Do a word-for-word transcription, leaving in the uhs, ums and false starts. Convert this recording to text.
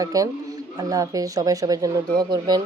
থাকেন। আল্লাহ হাফিজ। সবাই সবার জন্য দোয়া করবেন।